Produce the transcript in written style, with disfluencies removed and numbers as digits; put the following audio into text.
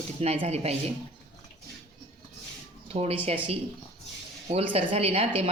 नाही झाली पाहिजे. थोडीशी अशी ओलसर झाली ना ते.